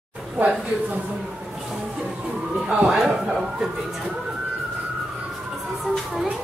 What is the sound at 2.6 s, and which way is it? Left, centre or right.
Speech, right.